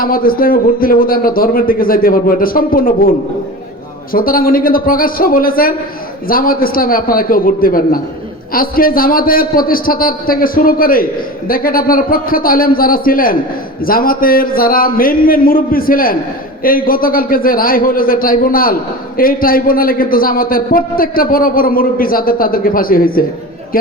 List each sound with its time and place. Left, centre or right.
0.0 s a man's voice: left
4.1 s a man's voice: left